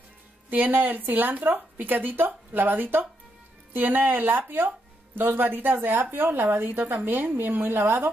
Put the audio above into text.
Tiene el cilantro picadito, lavadito. Tiene el apio, dos varitas de apio, lavadito también, bien muy lavado.